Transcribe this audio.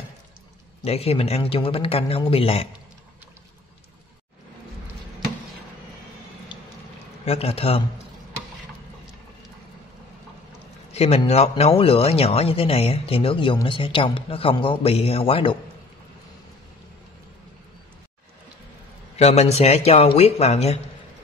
Để khi mình ăn chung với bánh canh nó không có bị lạc. Rất là thơm. Khi mình nấu lửa nhỏ như thế này thì nước dùng nó sẽ trong, nó không có bị quá đục. Rồi mình sẽ cho huyết vào nha.